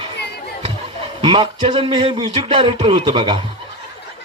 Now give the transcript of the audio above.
मागच्या जन्मी हे म्युझिक डायरेक्टर होतं बघा.